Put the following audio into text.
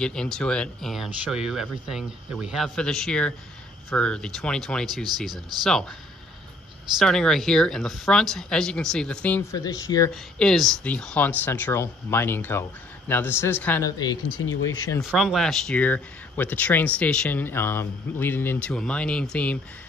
Get into it and show you everything that we have for this year for the 2022 season. So starting right here in the front, as you can see, the theme for this year is the HauntCentral Mining Co. Now this is kind of a continuation from last year with the train station leading into a mining theme.